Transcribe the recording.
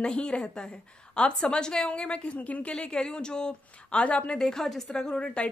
नहीं रहता है। आप समझ गए होंगे मैं किन के लिए कह रही हूँ। जो आज आपने देखा जिस तरह का उन्होंने टाइटल।